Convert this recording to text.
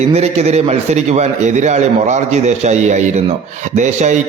ഇന്ദിരയ്ക്കെതിരെ മത്സരിക്കുവാൻ എതിരാളി മൊറാർജി ദേശായി ആയിരുന്നു. ദേശായി.